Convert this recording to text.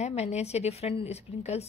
मैंने इसे different sprinkles.